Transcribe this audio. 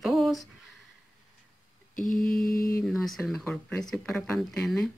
2. Y no es el mejor precio para Pantene.